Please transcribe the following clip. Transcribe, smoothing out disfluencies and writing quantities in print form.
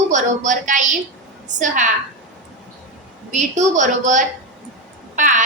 बरोबर काय येईल? 6. B2 बरोबर 5.